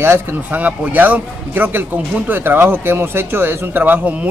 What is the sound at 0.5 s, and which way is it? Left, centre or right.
A man's voice, right.